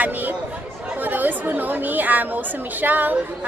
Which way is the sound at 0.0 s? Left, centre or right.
Right.